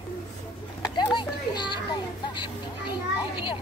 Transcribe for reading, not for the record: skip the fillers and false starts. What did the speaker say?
Давайте посчитаем наших друзей, наверное.